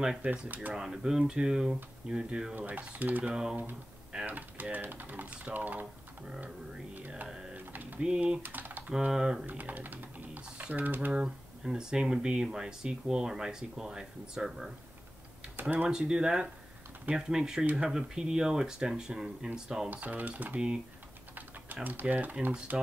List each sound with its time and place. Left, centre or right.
0.2 s speech: right
0.7 s speech: centre
2.5 s speech: right
7.5 s a sound: right
8.0 s speech: centre
8.4 s typing: right
8.9 s speech: centre
9.5 s speech: right
11.1 s speech: centre
15.9 s speech: centre
19.9 s speech: right
21.7 s typing: right
22.0 s speech: right